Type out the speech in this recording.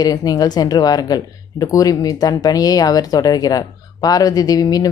நீங்கள் சென்று வாருங்கள் என்று கூறி தன் பணியை அவர் தொடர்கிறார். பார்வதி தேவி மீண்டும்.